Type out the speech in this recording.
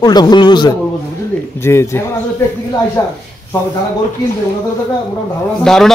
উল্টা ভুল বুঝে। বুঝলি? জি জি। এখন আসলে প্র্যাকটিক্যালি আইসা সব যারা গরু কিনবে ওনাদের তো মোটামুটি ধারণা।